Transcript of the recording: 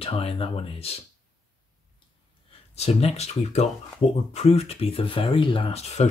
Tie-in that one is. So next we've got what would prove to be the very last